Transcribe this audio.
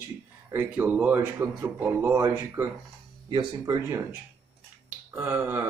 Arqueológica, antropológica e assim por diante.